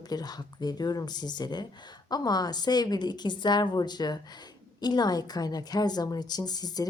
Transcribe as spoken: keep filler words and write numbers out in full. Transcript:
Hak veriyorum sizlere. Ama sevgili İkizler Burcu, ilahi kaynak her zaman için sizleri